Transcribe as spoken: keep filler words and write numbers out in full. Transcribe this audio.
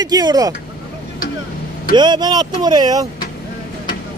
Ki orada. Ya ben attım oraya ya.